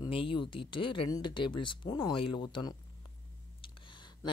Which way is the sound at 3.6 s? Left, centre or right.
Centre.